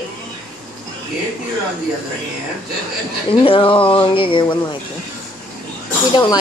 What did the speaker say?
Here, on the other hand. No, Gigger wouldn't like you. You don't like.